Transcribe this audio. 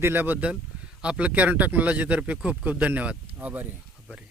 दिल्याबद्दल आपलं कॅरन टेक्नॉलॉजीतर्फे खूप खूप धन्यवाद. आभारी आहे. आभारी.